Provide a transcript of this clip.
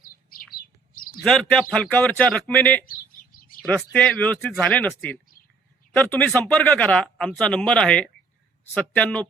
जर त्या फलकावरच्या रकमेने रस्ते व्यवस्थित झाले नसतील तर तुम्ही संपर्क करा. आमचा नंबर आहे 97.